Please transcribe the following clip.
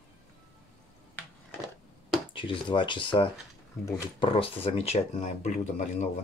Через 2 часа будет просто замечательное блюдо маринованное.